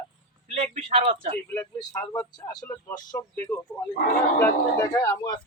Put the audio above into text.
ফ্লেকভি ষাঁড় বাচ্চা। জি, black B ষাঁড় বাচ্চা। আসলে দর্শক দেখুক, অনেক ব্ল্যাক বি দেখায়, আমি।